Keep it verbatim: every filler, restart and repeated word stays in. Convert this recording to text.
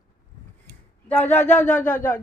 যাও যাও যাও যাও যাও যাও।